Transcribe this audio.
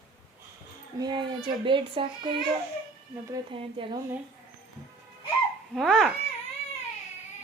મેં અહીંયા જો બેડ સાફ કર્યો ને પ્રથા અહીંયા ત્યાં રમે. હા.